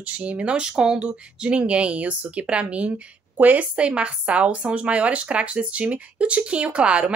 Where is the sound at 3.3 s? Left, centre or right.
Right.